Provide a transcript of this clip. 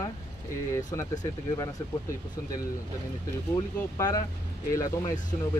Son antecedentes que van a ser puestos a disposición del Ministerio Público para la toma de decisiones.